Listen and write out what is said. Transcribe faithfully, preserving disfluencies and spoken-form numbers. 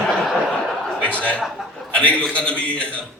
पेशा आहे. अनेक लोकांना मी.